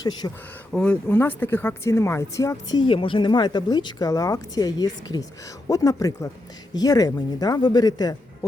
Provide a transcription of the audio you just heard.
Що у нас таких акцій немає. Ці акції є, може, немає таблички, але акція є скрізь. От, наприклад, є ремені, да? Ви берете.